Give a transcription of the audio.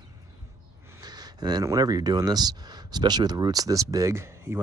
And then whenever you're doing this, especially with roots this big, you